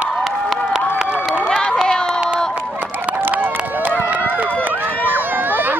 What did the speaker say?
안녕하세요.